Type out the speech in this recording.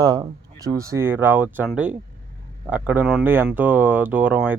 చూసి రావచ్చండి. అక్కడ నుండి ఎంతో దూరం.